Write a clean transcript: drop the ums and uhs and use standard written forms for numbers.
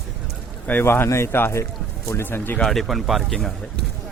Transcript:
काही वाहनं इथं आहेत, पोलिसांची गाडी पण पार्किंग आहे.